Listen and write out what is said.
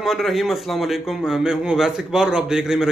रहीम, अस्सलाम वालेकुम। मैं हूं अवैस इकबाल और आप देख रहे हैं मेरा।